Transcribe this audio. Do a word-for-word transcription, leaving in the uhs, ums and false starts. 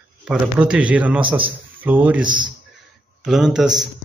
Para proteger as nossas flores, plantas.